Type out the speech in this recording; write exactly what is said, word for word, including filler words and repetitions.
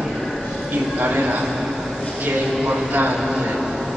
Imparerà che è importante.